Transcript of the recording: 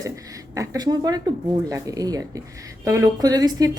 একটা সময় পরে একটু বোর লাগে, এই আর কি। তবে লক্ষ্য যদি স্থির।